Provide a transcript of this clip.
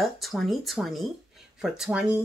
2020 for 20.